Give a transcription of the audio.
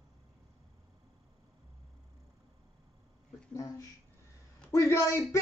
Rick Nash. We've got a